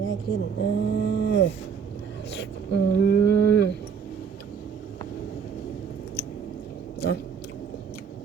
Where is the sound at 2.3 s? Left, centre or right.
Left.